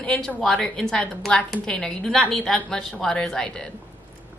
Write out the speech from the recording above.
Inch of water inside the black container. You do not need that much water as I did.